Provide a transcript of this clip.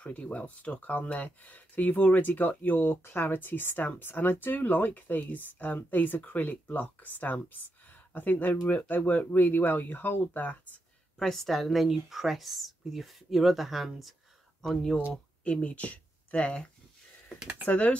Pretty well stuck on there. So you've already got your Clarity stamps, and I do like these acrylic block stamps. I think they work really well. You hold that, press down, and then you press with your other hand on your image there. So those